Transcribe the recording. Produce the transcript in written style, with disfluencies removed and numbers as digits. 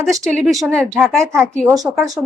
বাংলাদেশ টেলিভিশনের ঢাকায় থাকি ও সকাল।